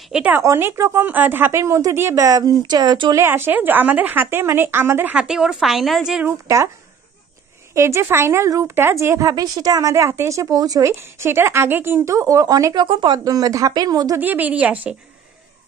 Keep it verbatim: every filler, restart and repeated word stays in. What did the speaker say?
এটা অনেক রকম ধাপের মধ্যে দিয়ে চলে আসে আমাদের হাতে, মানে আমাদের হাতে ওর ফাইনাল যে রূপটা, এর যে ফাইনাল রূপটা যেভাবে সেটা আমাদের হাতে এসে পৌঁছয়, সেটার আগে কিন্তু ও অনেক রকম ধাপের মধ্য দিয়ে বেরিয়ে আসে।